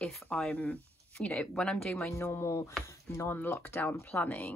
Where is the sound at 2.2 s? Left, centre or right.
Left.